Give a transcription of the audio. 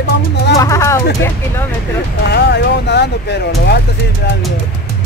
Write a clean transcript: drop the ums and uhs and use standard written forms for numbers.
Vamos nadando. Wow, 10 kilómetros. Ajá, ahí vamos nadando, pero lo alto sí me da algo.